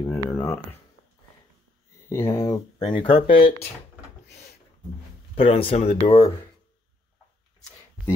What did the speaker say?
Even it or not. You know, brand new carpet. Put on some of the door. The